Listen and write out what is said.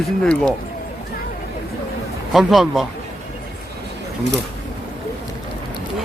맛있네, 이거. 감사합니다. 정도.